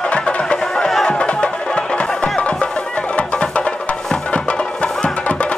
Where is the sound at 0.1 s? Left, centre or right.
Left.